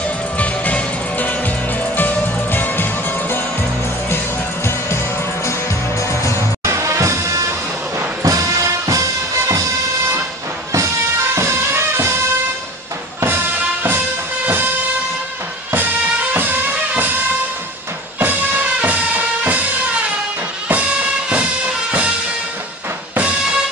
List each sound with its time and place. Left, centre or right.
0.4 s music: centre
4.6 s music: left
6.6 s music: right
11.3 s music: right
13.8 s music: right
15.7 s music: right
18.2 s music: right